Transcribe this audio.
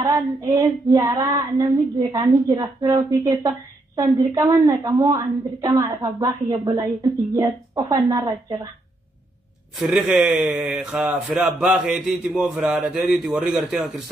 Ziyaaraa namni beekaanii jira fira ofii keessa san dirqama naqamoo an dirqama abbaa kiyya obboleeyyan tiyya qofa narra jira. Firri kee fira abbaa keetiiti moo fira haadha teetiiti warri gartee?